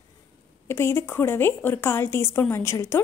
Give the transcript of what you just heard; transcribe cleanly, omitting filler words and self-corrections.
இப்போ இது கூடவே ஒரு 1/4 டீஸ்பூன் மஞ்சள் தூள்.